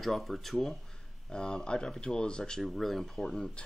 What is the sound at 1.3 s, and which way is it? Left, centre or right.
Speech, centre.